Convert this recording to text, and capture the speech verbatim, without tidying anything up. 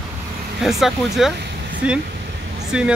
ऐसा कुछ है सीन सीन।